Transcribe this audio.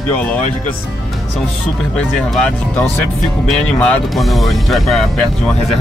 Biológicas são super preservadas, então eu sempre fico bem animado quando a gente vai para perto de uma reserva.